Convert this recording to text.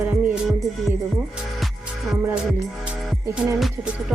আমি এর মধ্যে দিয়ে দেবো আমড়াগুলি। এখানে আমি ছোটো ছোটো।